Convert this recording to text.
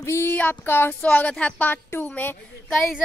अभी आपका स्वागत है पार्ट 2 में। गाइस।